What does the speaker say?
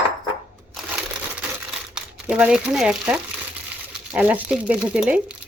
এবার এখানে একটা এলাস্টিক বেঁধে দিলেই।